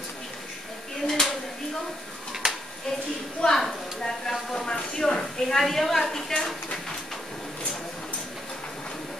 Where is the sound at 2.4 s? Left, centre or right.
Right.